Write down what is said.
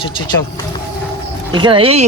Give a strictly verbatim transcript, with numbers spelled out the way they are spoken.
চল চল, এখানে এই।